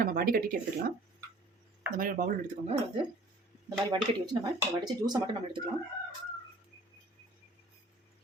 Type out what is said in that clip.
நம்ம வடிகட்டிட்டு எடுத்துக்கலாம். இந்த மாதிரி ஒரு பவுல் எடுத்துக்கோங்க. அதில் வந்து இந்த மாதிரி வடிகட்டி வச்சு நம்ம வடித்து ஜூஸை மட்டும் நம்ம எடுத்துக்கலாம்.